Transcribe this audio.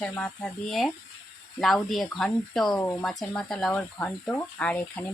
মাথা দিয়ে লাউ দিয়ে ঘন্ট, মাছের মাথা লাউয়ের ঘন্ট। আর এখানে।